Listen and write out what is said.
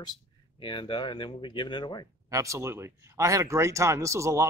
And then we'll be giving it away. Absolutely. I had a great time. This was a lot.